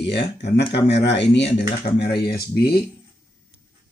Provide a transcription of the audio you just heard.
Ya, karena kamera ini adalah kamera USB.